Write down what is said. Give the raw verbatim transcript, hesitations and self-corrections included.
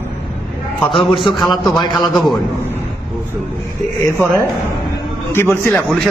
প্রথমে বলছো খালাতো ভাই, খালাতো বোন, এরপরে কি বলছিলা পুলিশে?